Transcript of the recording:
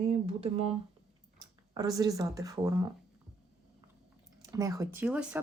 Ми будемо розрізати форму. Не хотілося.